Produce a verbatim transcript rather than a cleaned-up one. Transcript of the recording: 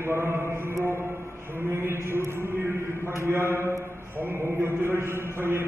바란 정신으로 혁명의 최후 승리를 이룩하기 위한 총공격전을 힘차게.